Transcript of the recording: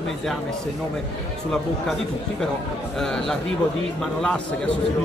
Ames è il nome sulla bocca di tutti, però l'arrivo di Manolas, che ha sostituito